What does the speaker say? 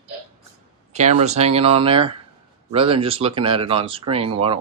Camera's hanging on there. Rather than just looking at it on screen, why don't